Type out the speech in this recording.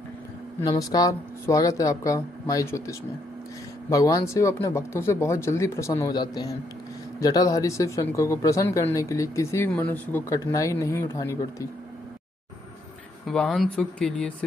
नमस्कार, स्वागत है आपका माई ज्योतिष में। भगवान शिव अपने भक्तों से बहुत जल्दी प्रसन्न हो जाते हैं। जटाधारी शिव शंकर को प्रसन्न करने के लिए किसी भी मनुष्य को कठिनाई नहीं उठानी पड़ती। वाहन सुख के लिए शिव।